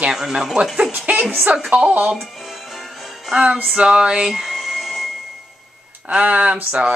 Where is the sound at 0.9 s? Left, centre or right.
Right.